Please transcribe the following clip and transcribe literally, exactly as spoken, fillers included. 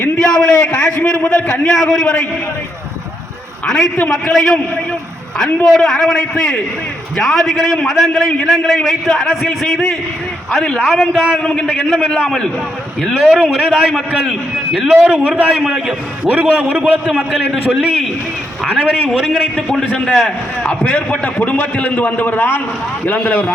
இந்தியாவிலே காஷ்மீர் முதல் கன்னியாகுமரி வரை அனைத்து மக்களையும் அன்போடு அரவணைத்து, ஜாதிகளையும் மதங்களையும் இனங்களையும் வைத்து அரசியல் செய்து அது லாபம் காணும் என்ற எண்ணம் இல்லாமல், எல்லோரும் ஒரே தாய் மக்கள், எல்லோரும் ஒரு தாய் ம- ஒரு கு- ஒரு குலத்து மக்கள் என்று சொல்லி அனைவரையும் ஒருங்கிணைத்துக் கொண்டு சென்ற அப்பேற்பட்ட குடும்பத்திலிருந்து வந்தவர் தான் இளந்தலைவர்.